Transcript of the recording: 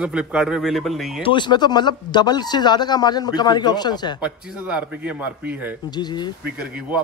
फ्लिपकार्ट में अवेलेबल नहीं है। तो इसमें तो मतलब डबल से ज्यादा का मार्जिन कमाने के ऑप्शंस है। 25,000 रुपए की MRP है जी जी स्पीकर की, वो।